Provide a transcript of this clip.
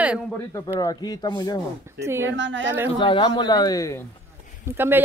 Un bordito, pero aquí está muy lejos. Sí, hermano, está lejos. O sea, hagamos la de... En cambio,